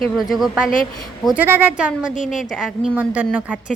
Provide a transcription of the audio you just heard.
ব্রজগোপালের ব্রজদাদার জন্মদিনের নিমন্ত্রণ খাচ্ছে।